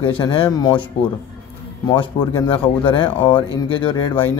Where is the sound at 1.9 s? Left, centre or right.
Centre.